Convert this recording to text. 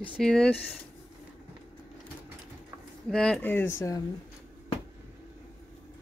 You see this? That is